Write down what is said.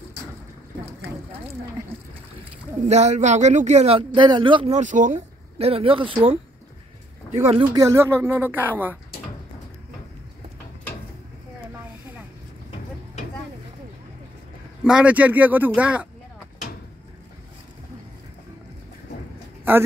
Vào cái lúc kia là đây là nước nó xuống, đây là nước nó xuống. Chứ còn lúc kia nước nó cao mà. Mang lên trên kia có thùng rác ạ.